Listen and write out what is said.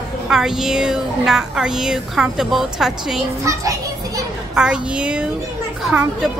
Are you comfortable touching? Are you comfortable?